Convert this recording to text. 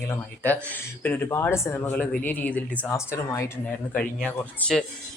ായിട്ട്. പിന്നെ ഒരുപാട് സിനിമകൾ വലിയ രീതിയിൽ ഡിസാസ്റ്ററുമായിട്ടുണ്ടായിരുന്നു കഴിഞ്ഞ കുറച്ച്.